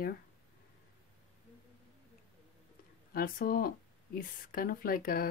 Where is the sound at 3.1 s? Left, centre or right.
Left.